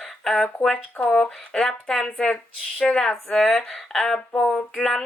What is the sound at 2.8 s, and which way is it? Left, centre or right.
Speech, centre.